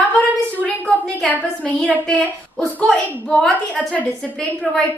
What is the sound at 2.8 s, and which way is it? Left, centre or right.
A woman's voice, centre.